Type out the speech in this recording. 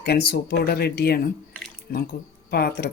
Chicken soup ഇവിടെ റെഡിയാണ്. നമുക്ക് പാത്രത്തിൽ.